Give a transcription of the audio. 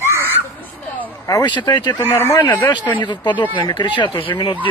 А вы считаете это нормально, да, что они тут под окнами кричат уже минут 10?